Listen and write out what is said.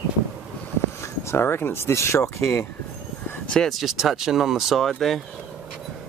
So I reckon it's this shock here. See how it's just touching on the side there?